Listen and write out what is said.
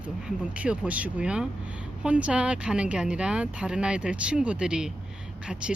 한번 키워보시고요. 혼자 가는 게 아니라 다른 아이들 친구들이 같이.